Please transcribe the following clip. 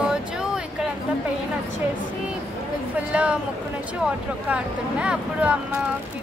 రోజు ఇక్కడంతా పెయిన్ వచ్చేసి ఫుల్ ముక్కు నుంచి వాటర్ కారుతున్నాయి. అప్పుడు అమ్మకి.